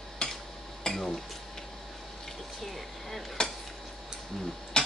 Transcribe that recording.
No. I can't have it.